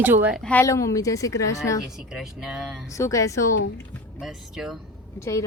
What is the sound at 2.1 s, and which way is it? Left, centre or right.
Speech, centre.